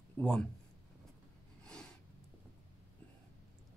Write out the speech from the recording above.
One.